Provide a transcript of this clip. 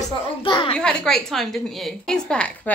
You had a great time, didn't you? He's back, but